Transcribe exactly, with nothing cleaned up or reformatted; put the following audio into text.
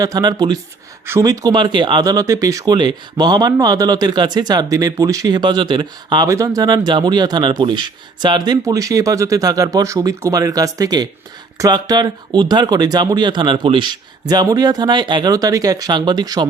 থানার পুলিশ সুমিত কুমারকে আদালতে পেশ করলে মহামান্য আদালতের কাছে চার দিনের পুলিশি হেফাজতের আবেদন জানান জামুরিয়া থানার পুলিশ। চার দিন পুলিশি হেফাজতে থাকার পর সুমিত কুমারের কাছ থেকে ট্রাক্টর উদ্ধার করে জামুরিয়া থানার পুলিশ। জামুরিয়া থানায় এগারো তারিখ এক সাংবাদিক সম্মেলন।